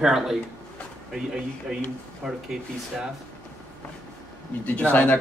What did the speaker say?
Apparently. Are you part of KP staff? Did you sign that?